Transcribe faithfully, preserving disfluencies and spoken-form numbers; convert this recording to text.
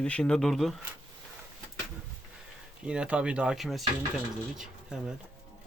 Şimdi durdu. Yine tabii daha kümesi yeni temizledik. Hemen.